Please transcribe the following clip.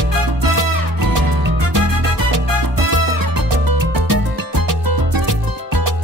(no speech)